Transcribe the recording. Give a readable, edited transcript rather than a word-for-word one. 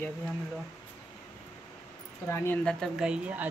अभी हम लोग तो रानी अंदर तक गई है।